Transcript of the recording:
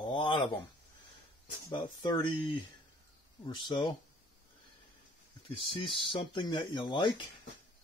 Lot of them, about 30 or so. If you see something that you like,